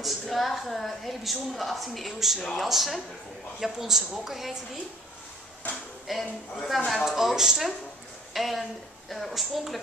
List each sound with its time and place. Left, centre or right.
0.0 s a woman's voice: centre
5.6 s speech: left
6.1 s a woman's voice: centre